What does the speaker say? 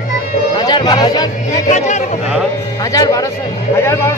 1000 1200, 1000 1200। 1200।